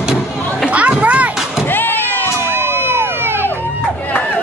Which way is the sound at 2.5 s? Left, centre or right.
Right.